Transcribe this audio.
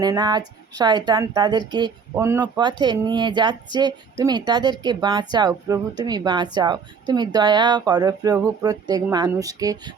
না, আজ শয়তান তাদেরকে অন্য পথে নিয়ে যাচ্ছে। তুমি তাদেরকে বাঁচাও প্রভু, তুমি বাঁচাও, তুমি দয়া করো প্রভু প্রত্যেক মানুষকে।